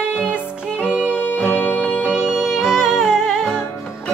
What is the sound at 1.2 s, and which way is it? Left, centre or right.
Music, left.